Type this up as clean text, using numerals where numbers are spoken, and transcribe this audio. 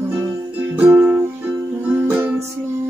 Once.